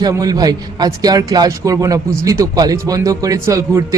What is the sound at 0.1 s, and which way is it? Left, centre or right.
Speech, right.